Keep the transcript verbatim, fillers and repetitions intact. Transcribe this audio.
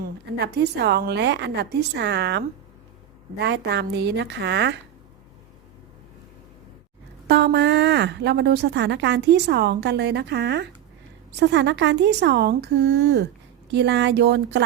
อันดับที่ สอง และอันดับที่ สาม ได้ตามนี้นะคะ ต่อมาเรามาดูสถานการณ์ที่ สอง กันเลยนะคะ สถานการณ์ที่ สอง คือ กีฬาโยนกระ